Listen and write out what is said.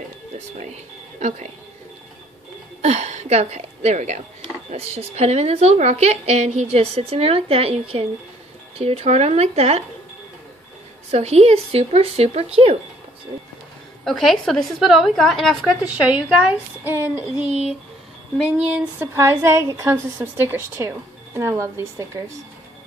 This way. Okay. Okay, there we go. Let's just put him in his little rocket, and he just sits in there like that. You can teeter-totter him like that. So he is super, super cute. Okay, so this is what all we got, and I forgot to show you guys in the Minions surprise egg, it comes with some stickers too, and I love these stickers.